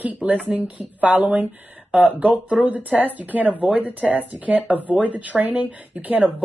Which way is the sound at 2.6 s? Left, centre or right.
Right.